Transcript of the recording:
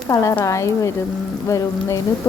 കളറായി വരുന്നതിന്.